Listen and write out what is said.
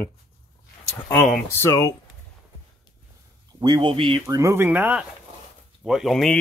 So we will be removing that. What you'll need